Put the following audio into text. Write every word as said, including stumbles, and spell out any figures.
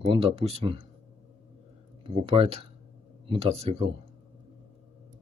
Он, допустим, покупает мотоцикл.